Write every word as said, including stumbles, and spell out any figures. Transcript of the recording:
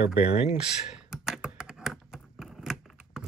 Our bearings.